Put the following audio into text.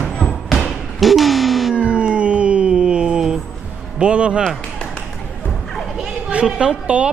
Boa, Lohan. Chutão top.